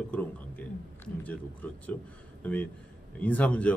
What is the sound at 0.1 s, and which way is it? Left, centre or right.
Speech, centre.